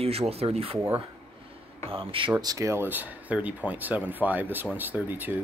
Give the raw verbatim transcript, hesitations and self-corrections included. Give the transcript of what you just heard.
Usual thirty-four. Um, short scale is thirty point seven five. This one's thirty-two.